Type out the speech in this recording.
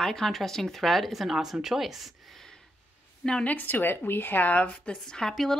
High contrasting thread is an awesome choice. Now next to it, we have this happy little